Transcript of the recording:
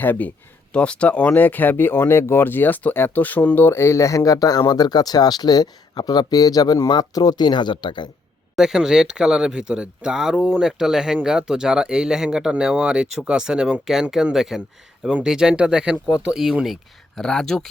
Heavy টপসটা অনেক heavy, অনেক gorgeous. তো এত সুন্দর এই লেহেঙ্গাটা আমাদের কাছে আসলে আপনারা পেয়ে যাবেন মাত্র 3000 টাকায়। দেখেন রেড কালারের ভিতরে দারুণ একটা লেহেঙ্গা। তো যারা এই লেহেঙ্গাটা নেওয়ার ইচ্ছুক আছেন এবং can can দেখেন এবং ডিজাইনটা দেখেন কত ইউনিক, রাজকীয়।